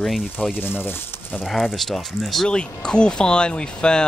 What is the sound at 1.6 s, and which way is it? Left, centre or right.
Speech, centre.